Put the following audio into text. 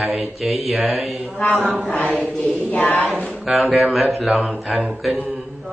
Thầy chỉ dạy. Không thầy chỉ dạy. Con đem hết lòng thành kính.